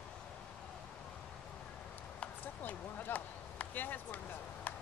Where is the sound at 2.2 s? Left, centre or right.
Left.